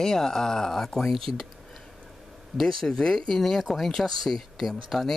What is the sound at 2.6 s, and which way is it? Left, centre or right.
Speech, centre.